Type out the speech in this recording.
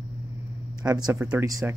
I have it set for 30 seconds.